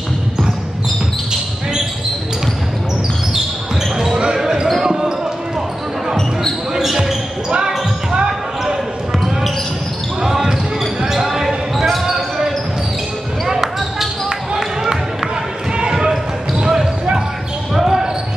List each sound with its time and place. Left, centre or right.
4.7 s basketball bounce: centre
10.2 s basketball bounce: centre
15.7 s basketball bounce: right
17.7 s basketball bounce: centre